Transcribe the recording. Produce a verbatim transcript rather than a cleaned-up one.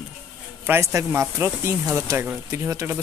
Price থাকবে মাত্র তিন হাজার টাকা করে। তিন হাজার টাকা।